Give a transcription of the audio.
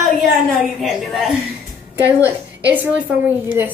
Oh yeah, no, you can't do that. Guys, look, it's really fun when you do this.